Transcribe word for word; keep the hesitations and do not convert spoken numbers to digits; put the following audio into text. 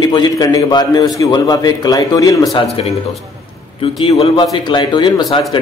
Deposit करने के बाद में उसकी वल्वा पे क्लाइटोरियल मसाज करेंगे दोस्तों, क्योंकि वल्वा पे क्लाइटोरियल मसाज करने।